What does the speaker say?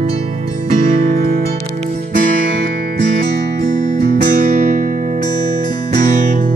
(no speech)